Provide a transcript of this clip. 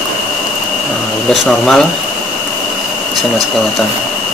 Nah, Windows normal bisa masuk ke.